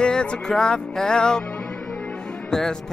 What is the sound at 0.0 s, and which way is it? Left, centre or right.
Speech, centre.